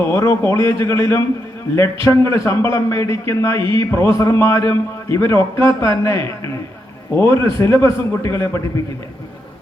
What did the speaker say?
ഓരോ കോളേജുകളിലും ലക്ഷങ്ങൾ ശമ്പളം മേടിക്കുന്ന ഈ പ്രൊഫസർമാരും ഇവരൊക്കെ തന്നെ ഒരു സിലബസും കുട്ടികളെ പഠിപ്പിക്കില്ല.